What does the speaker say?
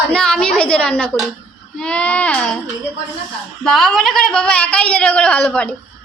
না, আমি ভেজে রান্না করি। হ্যাঁ, বাবা মনে করে বাবা একাই যেন করে ভালো পারে।